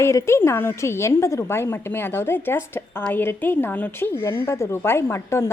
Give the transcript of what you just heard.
1480 ரூபாய் மட்டுமே. அதாவது ஜஸ்ட் 1480 ரூபாய் மட்டும்தான்.